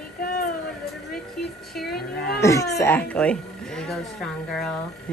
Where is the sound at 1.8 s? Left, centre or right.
Left.